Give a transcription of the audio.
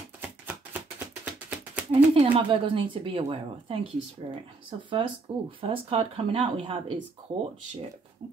Anything that my Virgos need to be aware of. Thank you, Spirit. So first card coming out we have is courtship.